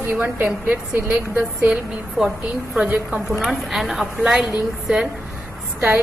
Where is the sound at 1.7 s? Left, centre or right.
Centre.